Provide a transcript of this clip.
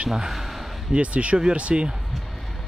Есть еще версии.